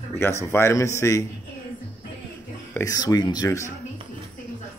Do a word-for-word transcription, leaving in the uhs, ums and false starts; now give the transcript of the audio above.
We got some vitamin C. They sweet and juicy.